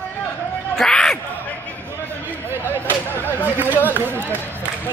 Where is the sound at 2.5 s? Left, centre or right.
Right.